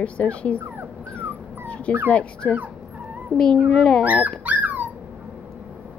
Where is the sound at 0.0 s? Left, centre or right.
Left.